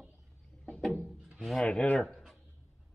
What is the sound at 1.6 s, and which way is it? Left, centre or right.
Speech, centre.